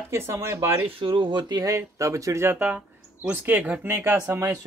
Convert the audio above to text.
के समय बारिश शुरू होती है तब चिढ़ जाता, उसके घटने का समय।